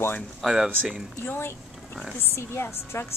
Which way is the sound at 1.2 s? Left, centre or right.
Left.